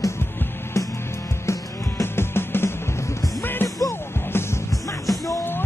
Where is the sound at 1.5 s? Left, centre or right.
Left.